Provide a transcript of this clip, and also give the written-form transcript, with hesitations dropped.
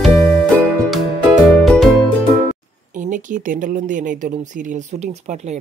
இன்றைக்கி தென்றல் வந்து என்னை தொடும் சீரியல் ஷூட்டிங் ஸ்பாட்டில்.